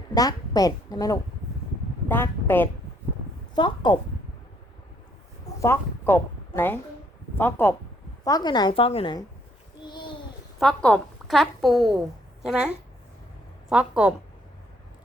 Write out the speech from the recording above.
Duck เป็ดใช่ไหมลูก Duck เป็ด Frog กบ Frog กบไหน Frog กบ Frog อยู่ไหน Frog อยู่ไหน Frog กบ Crab ปูใช่ไหม Frog กบ